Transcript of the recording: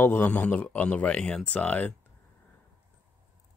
All of them on the right hand side.